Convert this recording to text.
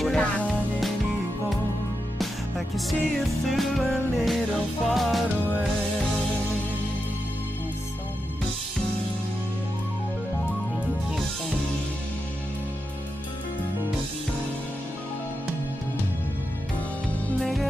하는 이곳 I can see you through a little far away. หัวส้ม เก็บไป 내가.